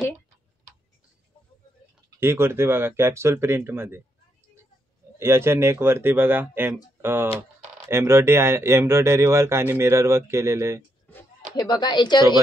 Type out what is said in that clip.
ही कुर्ती बघा, capsule print मध्ये. याच्या नेक वरती बघा, एम्ब्रॉयडरी वर्क आणि मिरर वर्क केलेले आहे. हे बघा, याच्यावर. सोबत.